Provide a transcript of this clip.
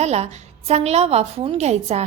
चांगला वाफवून घ्यायचा.